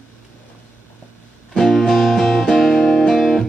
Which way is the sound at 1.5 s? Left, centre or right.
Centre.